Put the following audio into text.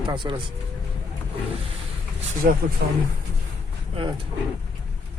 Sonrası. Sıcaklık falan. Evet.